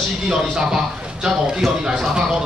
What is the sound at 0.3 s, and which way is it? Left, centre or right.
A man's voice, centre.